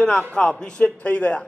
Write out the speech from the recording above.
આખા અભિષેક થઈ ગયા.